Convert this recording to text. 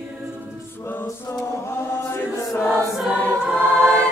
To swell so high. To swell so high.